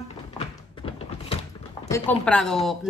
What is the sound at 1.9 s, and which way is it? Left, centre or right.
Speech, centre.